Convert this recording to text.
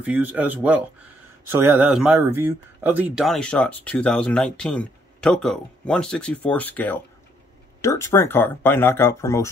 Reviews as well. So yeah, that is my review of the Donny Schatz 2019 Toko 1/64 scale dirt sprint car by Knockout Promotion.